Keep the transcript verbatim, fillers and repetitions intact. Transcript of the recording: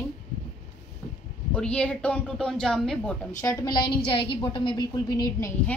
और ये है tone to tone जाम में बॉटम। शर्ट में लाइनिंग जाएगी, बॉटम में बिल्कुल भी नीड नहीं है।